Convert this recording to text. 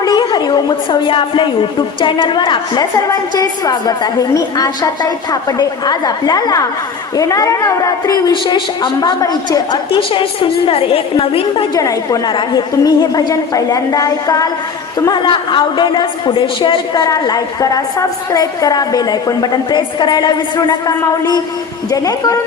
हरिओम उत्सव या आपल्या यूट्यूब चॅनलवर आपल्या सर्वांचे स्वागत आहे. मी आशाताई थापडे आज आपल्याला येणाऱ्या नवरात्री विशेष अंबाबाईचे अतिशय सुंदर एक नवीन भजन ऐकवणार आहे. तुम्ही हे भजन पहिल्यांदा ऐकाल, तुम्हाला आवडेलच. पुढे शेअर करा, लाईक करा, सबस्क्राईब करा, bell icon button press करायला विसरू नका माऊली, जेणेकरून.